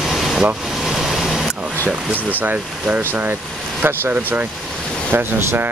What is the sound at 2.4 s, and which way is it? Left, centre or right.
Speech, right.